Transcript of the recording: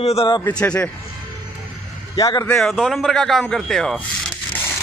उधर पीछे से क्या करते हो? 2 नंबर का काम करते हो?